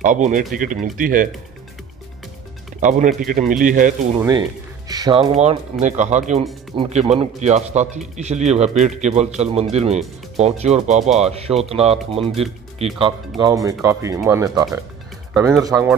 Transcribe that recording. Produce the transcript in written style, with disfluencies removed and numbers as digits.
अब उन्हें टिकट मिलती है, अब उन्हें टिकट मिली है तो उन्होंने सांगवान ने कहा कि उनके मन की आस्था थी, इसलिए वह पेट के बल चल मंदिर में पहुंचे और बाबा श्योतनाथ मंदिर की गांव में काफी मान्यता है। रविंद्र सांगवान।